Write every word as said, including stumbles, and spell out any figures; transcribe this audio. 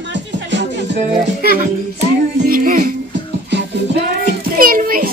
Happy birthday to you. Happy birthday.